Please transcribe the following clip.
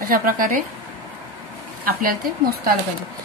अशा प्रकारे आपल्याला ते मोजता आलं पाहिजे.